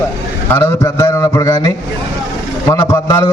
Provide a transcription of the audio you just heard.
ఆ రోజు పెద్ద ఆయన ఉన్నప్పుడు కానీ మొన్న 14